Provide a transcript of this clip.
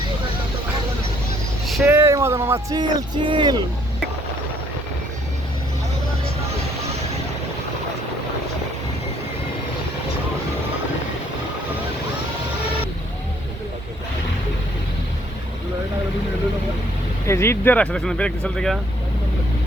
সেই মজা মামা, চিল চিল। এই যে ইট দিয়ে রাখছে, দেখছেন ব্রেক দিছিল থেকে।